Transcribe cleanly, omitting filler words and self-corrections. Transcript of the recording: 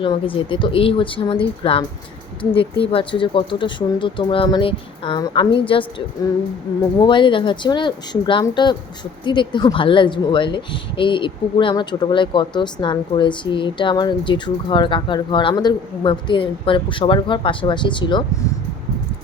আমাকে যেতে। তো এই হচ্ছে আমাদের গ্রাম। তুমি দেখতেই পাচ্ছ যে কতটা সুন্দর। তোমরা মানে আমি জাস্ট মোবাইলে দেখাচ্ছি, মানে গ্রামটা সত্যিই দেখতে খুব ভালো লাগছে মোবাইলে। এই পুকুরে আমরা ছোটোবেলায় কত স্নান করেছি। এটা আমার জেঠুর ঘর, কাকার ঘর, আমাদের মানে সবার ঘর পাশাপাশি ছিল।